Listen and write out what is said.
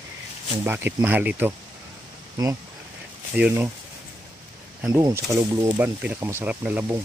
Kung bakit mahal ito. No? Ayun, no. Nandoon sa kaloob-looban, pinakamasarap na labong.